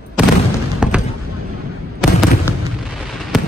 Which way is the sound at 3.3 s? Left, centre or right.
Centre.